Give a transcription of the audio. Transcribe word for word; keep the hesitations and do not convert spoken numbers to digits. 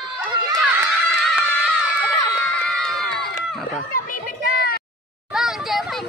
Apa? Bang, jumping.